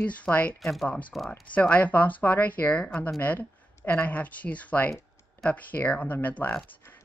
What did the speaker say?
Choose Flight and Bomb Squad. So I have Bomb Squad right here on the mid, and I have Choose Flight up here on the mid left.